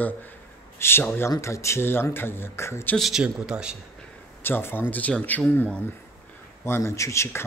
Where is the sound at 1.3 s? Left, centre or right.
Left.